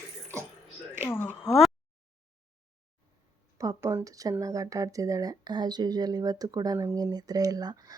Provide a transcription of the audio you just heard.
ಪಾಪ ಅಂತೂ ಚೆನ್ನಾಗಿ ಆಟ ಆಡ್ತಿದ್ದಾಳೆ. ಆ್ಯಸ್ ಯೂಶ್ವಲ್ ಇವತ್ತು ಕೂಡ ನಮಗೆ ನಿದ್ರೆ ಇಲ್ಲ.